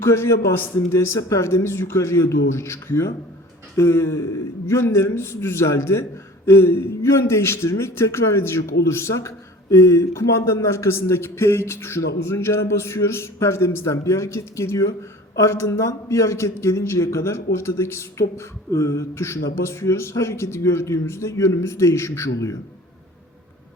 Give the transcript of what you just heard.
Yukarıya bastığımda ise perdemiz yukarıya doğru çıkıyor. Yönlerimiz düzeldi. Yön değiştirmek, tekrar edecek olursak kumandanın arkasındaki P2 tuşuna uzuncana basıyoruz. Perdemizden bir hareket geliyor. Ardından bir hareket gelinceye kadar ortadaki stop tuşuna basıyoruz. Hareketi gördüğümüzde yönümüz değişmiş oluyor.